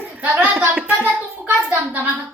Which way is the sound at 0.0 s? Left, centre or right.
Right.